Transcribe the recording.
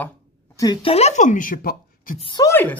Ty, telefon mi się Ty, co jest?